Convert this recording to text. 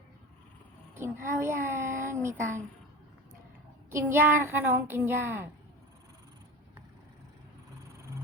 กินข้าวยังมีตัง กินหญ้านะคะน้องกินหญ้า